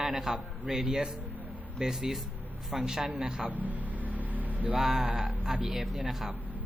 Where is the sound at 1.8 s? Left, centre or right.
Centre.